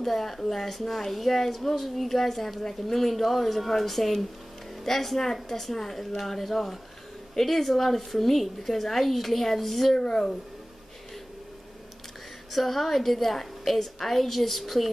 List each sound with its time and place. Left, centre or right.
0.0 s a woman's voice: centre
9.9 s speech: left
12.5 s a woman's voice: centre